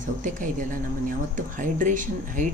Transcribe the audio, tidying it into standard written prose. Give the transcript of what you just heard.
ಸೌತೆಕಾಯಿ ಇದೆಯಲ್ಲ, ನಮ್ಮನ್ನು ಯಾವತ್ತೂ.